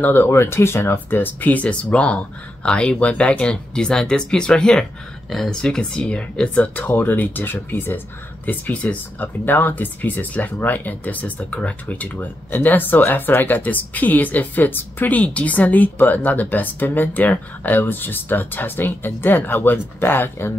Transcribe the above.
Now the orientation of this piece is wrong. I went back and designed this piece right here. And so you can see here, it's a totally different pieces. This piece is up and down, this piece is left and right, and this is the correct way to do it. And then so after I got this piece, it fits pretty decently, but not the best fitment there. I was just testing, and then I went back and